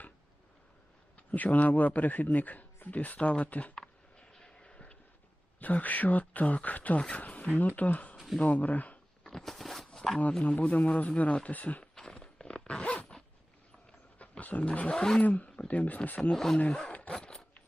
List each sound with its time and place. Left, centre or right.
1.1 s a man's voice: left
3.8 s a sound: centre
5.5 s a man's voice: left
9.2 s a sound: centre
10.4 s speech: left
11.8 s zipper: centre
14.2 s speech: left; by 15.2 s centre
15.2 s a man's voice: left
16.3 s speech: centre
16.6 s a sound: left
17.2 s wood: centre